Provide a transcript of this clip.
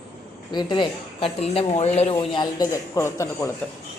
വീട്ടിലെ കട്ടിലിന്റെ മുകളിലൊരു ഊഞ്ഞാലിന്റെ കൊളുത്തുണ്ട്, കൊളുത്ത്.